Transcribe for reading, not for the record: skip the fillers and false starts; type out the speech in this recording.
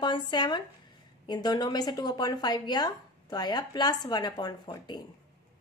7, इन दोनों में से 2/5 गया तो आया +1/14।